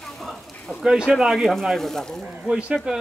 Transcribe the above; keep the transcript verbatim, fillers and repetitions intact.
अब कैसे लागी हम नहीं बता पाऊ, वैसे।